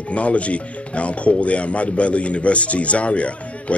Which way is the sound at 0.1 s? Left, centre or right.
Left.